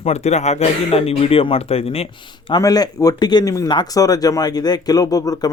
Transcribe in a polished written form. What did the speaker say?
ಮಾಡ್ತೀರಾ. ಹಾಗಾಗಿ ನಾನು ಈ ವಿಡಿಯೋ ಮಾಡ್ತಾಯಿದ್ದೀನಿ. ಆಮೇಲೆ ಒಟ್ಟಿಗೆ ನಿಮಗೆ 4000 ಜಮಾ ಆಗಿದೆ. ಕೆಲವೊಬ್ಬೊಬ್ಬರು.